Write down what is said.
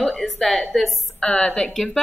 Is that this that GiveBack.